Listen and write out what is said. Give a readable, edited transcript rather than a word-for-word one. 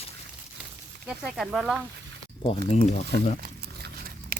เก็บใส่กันบ่ล่อง พอหนึ่งดอกครับเนาะ